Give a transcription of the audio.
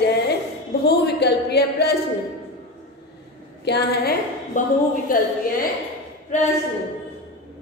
बहुविकल्पीय प्रश्न। क्या है? बहुविकल्पीय प्रश्न।